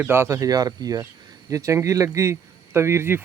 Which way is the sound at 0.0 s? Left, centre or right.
Right.